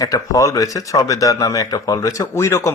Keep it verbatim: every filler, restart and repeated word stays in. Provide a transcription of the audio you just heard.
একটা ফল রয়েছে, সবেদা নামে একটা ফল রয়েছে, ওই রকম।